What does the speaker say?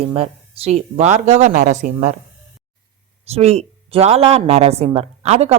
Sri Bhargava Narasimhar, Sri Jwala Narasimhar.